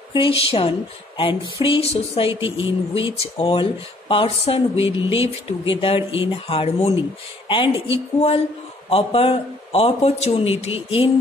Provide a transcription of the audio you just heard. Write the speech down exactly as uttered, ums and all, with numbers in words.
Creation and free society in which all person will live together in harmony and equal opportunity in.